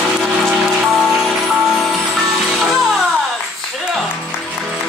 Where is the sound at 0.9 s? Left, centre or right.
Centre.